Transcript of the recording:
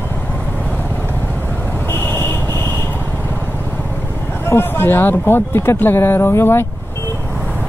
ओह यार बहुत दिक्कत लग रहा है रोमियो भाई।